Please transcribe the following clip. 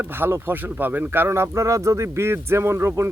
ভালো ফসল পাবেন। কারণ আপনারা যদি বীজ যেমন রোপণ